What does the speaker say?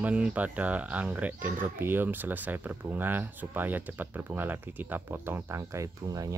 Pada anggrek dendrobium selesai berbunga, supaya cepat berbunga lagi kita potong tangkai bunganya.